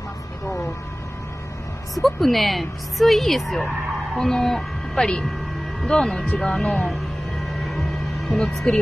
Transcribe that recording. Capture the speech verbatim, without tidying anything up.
ますけど、すごくね、質いいですよ。この、やっぱり、ドアの内側の、この作り。